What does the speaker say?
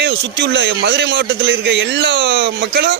சுற்றி உள்ள மதுரை மாவட்டத்தில் இருக்க எல்லா மக்களும்.